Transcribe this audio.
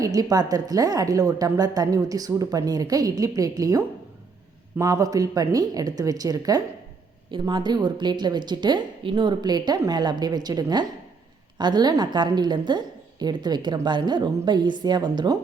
இட்லி பாத்திரத்தில் அடியில் ஒரு டம்ளர் தண்ணி ஊற்றி சூடு பண்ணியிருக்கேன். இட்லி பிளேட்லேயும் மாவை ஃபில் பண்ணி எடுத்து வச்சுருக்கேன். இது மாதிரி ஒரு பிளேட்டில் வச்சுட்டு இன்னொரு பிளேட்டை மேலே அப்படியே வச்சுடுங்க. அதில் நான் கரண்டிலேருந்து எடுத்து வைக்கிறேன் பாருங்கள். ரொம்ப ஈஸியாக வந்துடும்.